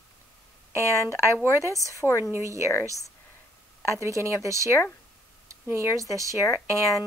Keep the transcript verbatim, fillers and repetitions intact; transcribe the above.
And I wore this for New Year's at the beginning of this year, New Year's this year, and